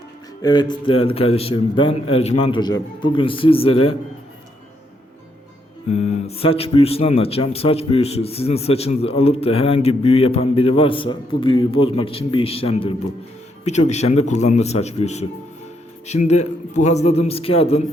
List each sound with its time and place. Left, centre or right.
0.4 s speech: centre
5.9 s speech: left